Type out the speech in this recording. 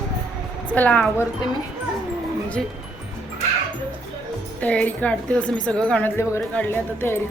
चला, आवरते मी, म्हणजे तयारी काढते. तसं मी सगळं कानातले वगैरे काढले, आता तयारी.